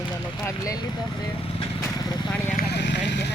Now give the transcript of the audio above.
ભાગ લઈ લીધો છે. આપણે પાણી.